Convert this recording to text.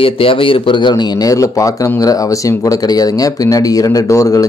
தேவை இருப்பவர்கள் நீங்கள் நேரில் பார்க்கணுங்கிற அவசியம் கூட கிடையாதுங்க. பின்னாடி 2 டோர்கள்.